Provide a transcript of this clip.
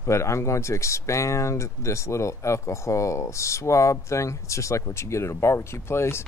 But I'm going to expand this little alcohol swab thing. It's just like what you get at a barbecue place.